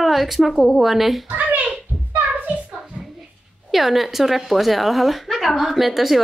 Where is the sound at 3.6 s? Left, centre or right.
Centre.